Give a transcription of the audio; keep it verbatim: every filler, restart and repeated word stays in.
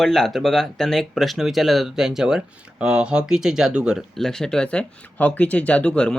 पडला तर बघा, त्यांना एक प्रश्न विचारला जातो त्यांच्यावर, हॉकीचे जादूगर. लक्षात ठेवायचं आहे, हॉकीचे जादूगर.